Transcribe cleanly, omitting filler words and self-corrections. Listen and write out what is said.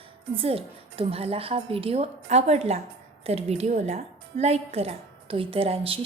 जर तुम्हाला हा व्हिडिओ आवडला तर व्हिडिओला लाईक करा, तो इतरांशी.